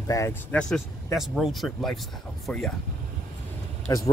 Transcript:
Bags. That's road trip lifestyle for ya. That's